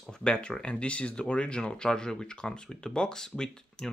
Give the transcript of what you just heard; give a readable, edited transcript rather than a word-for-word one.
of battery. And this is the original charger which comes with the box with,